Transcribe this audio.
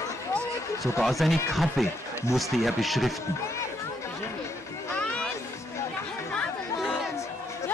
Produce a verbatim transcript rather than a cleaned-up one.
Sogar seine Kappe musste er beschriften.